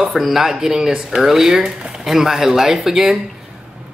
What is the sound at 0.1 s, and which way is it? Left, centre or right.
Speech, centre.